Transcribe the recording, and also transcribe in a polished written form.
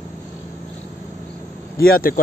Guíate con